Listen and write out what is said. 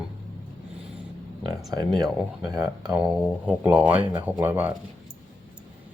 นะสายเหนียวนะฮะเอา600นะ600 บาท